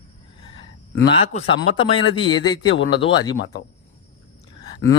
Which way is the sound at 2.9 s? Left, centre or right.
Centre.